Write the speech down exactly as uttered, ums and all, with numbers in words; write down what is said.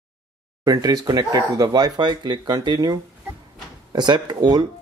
Printer is connected to the Wi-Fi. Click continue. Accept all.